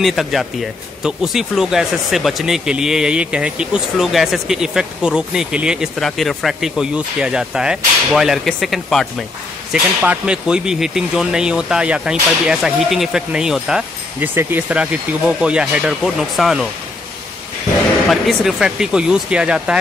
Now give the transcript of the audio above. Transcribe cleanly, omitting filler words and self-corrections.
तक जाती है। तो उसी फ्लो गैसेस से बचने के लिए, या ये कहें कि उस फ्लो गैसेस के इफेक्ट को रोकने के लिए इस तरह की रिफ्रैक्टरी को यूज़ किया जाता है बॉयलर के सेकंड पार्ट में। सेकंड पार्ट में कोई भी हीटिंग जोन नहीं होता या कहीं पर भी ऐसा हीटिंग इफेक्ट नहीं होता जिससे कि इस तरह की ट्यूबों को या हेडर को नुकसान हो। पर इस रिफ्रैक्टरी को यूज़ किया जाता है।